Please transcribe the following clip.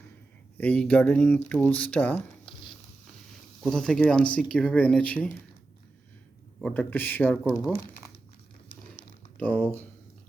এই গার্ডেনিং টুলসটা কোথা থেকে আনছি, কীভাবে এনেছি, ওটা একটু শেয়ার করব। তো।